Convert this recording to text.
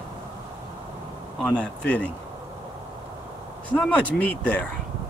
On that fitting. There's not much meat there.